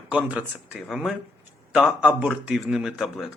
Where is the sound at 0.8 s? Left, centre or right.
Centre.